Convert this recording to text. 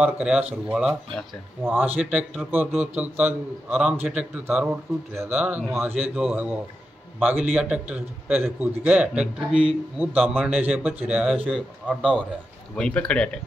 करया सरवाला। अच्छा। वहाँ से ट्रैक्टर को जो चलता आराम से ट्रैक्टर था, रोड टूट रहा था, वहाँ से जो है वो भाग लिया ट्रैक्टर पैसे कूद के, ट्रैक्टर भी मुद्दा मरने से बच रहा है, ऐसे अड्डा हो रहा है। वहीं पे खड़ा ट्रैक्टर।